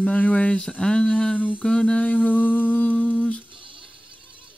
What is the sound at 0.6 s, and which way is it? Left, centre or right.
Speech, centre.